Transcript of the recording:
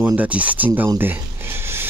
One that is sitting down there.